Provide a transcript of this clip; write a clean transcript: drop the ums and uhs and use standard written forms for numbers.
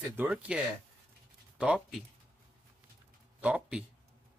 Que é top, top.